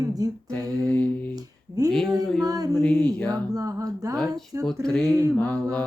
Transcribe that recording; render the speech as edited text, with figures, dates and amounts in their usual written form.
Дітей. Вірою Марія благодать отримала.